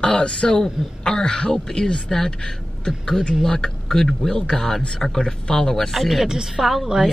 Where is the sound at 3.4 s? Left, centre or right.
Centre.